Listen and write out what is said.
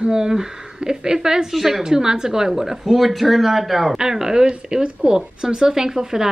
Home. If this was like 2 months ago, I would have. Who would turn that down? I don't know. It was cool. So I'm so thankful for that.